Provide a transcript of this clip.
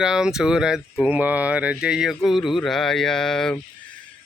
Ram Surat Kumar Jaya Guru Raya.